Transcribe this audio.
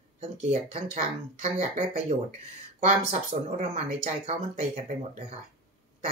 ทั้งเกลียดทั้งชัง ทั้งอยากได้ประโยชน์ ความสับสนอลหม่านในใจเขามันตีกันไปหมดเลยค่ะ